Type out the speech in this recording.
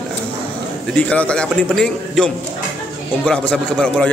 Jadi kalau tak nak pening-pening, jom umrah bersama Kembara Umrah.